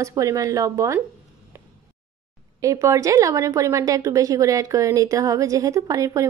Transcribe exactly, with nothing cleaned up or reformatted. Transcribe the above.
পরিমাণ লবণ। এই পর্যায়ে লবণের পরিমাণটা একটু বেশি করে অ্যাড করে নিতে হবে, যেহেতু পানির পরিমাণ।